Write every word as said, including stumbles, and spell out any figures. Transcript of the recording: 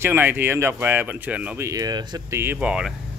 Chiếc này thì em nhập về vận chuyển nó bị sứt tí vỏ này.